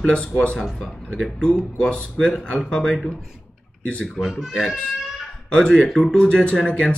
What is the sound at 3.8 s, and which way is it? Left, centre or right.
Speech, left.